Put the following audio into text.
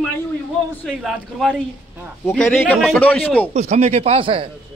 आई हुई वो उससे इलाज करवा रही है। वो कह रही है कि पकड़ो इसको। उस खंभे के पास है।